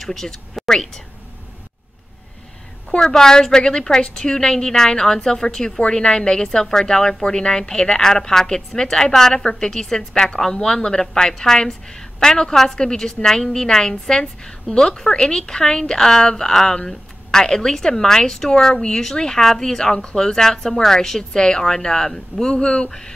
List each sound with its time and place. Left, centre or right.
0.0 s a woman's voice: centre
3.0 s a woman's voice: centre